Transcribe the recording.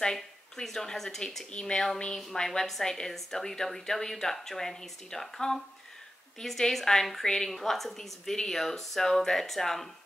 Please don't hesitate to email me. My website is www.joannehastie.com. These days I'm creating lots of these videos so that